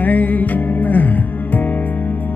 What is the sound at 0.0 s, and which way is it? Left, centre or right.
Music, left.